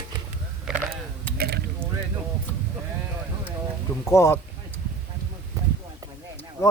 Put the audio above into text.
จุ่มข้อครับ